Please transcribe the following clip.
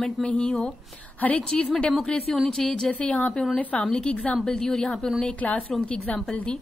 में ही हो, हर एक चीज में डेमोक्रेसी होनी चाहिए। जैसे यहाँ पे उन्होंने फैमिली की एग्जाम्पल दी और यहाँ पे उन्होंने एक क्लासरूम की एग्जाम्पल दी।